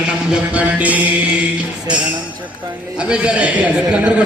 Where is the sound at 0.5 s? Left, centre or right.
Centre.